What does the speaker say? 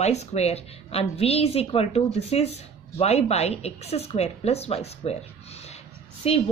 Y square, and v is equal to, this is y by x square plus y square. See.